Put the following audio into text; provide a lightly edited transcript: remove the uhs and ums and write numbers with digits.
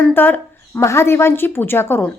नंतर महादेवांची पूजा करून.